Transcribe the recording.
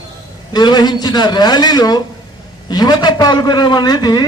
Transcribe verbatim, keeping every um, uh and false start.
నిర్వహించిన ర్యాలీలో యువత పాల్గొనడం అనేది.